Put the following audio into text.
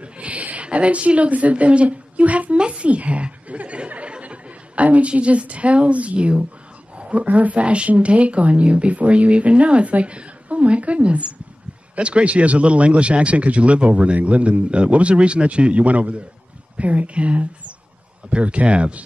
And then she looks at them and she, you have messy hair. I mean, she just tells you her fashion take on you before you even know. It's like, oh my goodness. That's great. She has a little English accent because you live over in England. And what was the reason that you went over there? Pair of calves. A pair of calves.